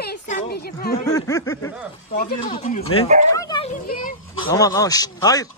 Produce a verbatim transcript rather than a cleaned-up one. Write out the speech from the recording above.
Sen Recep abi. Daha bir yere dokunmuyorsun. Ne? Aman aman şşt, hayır.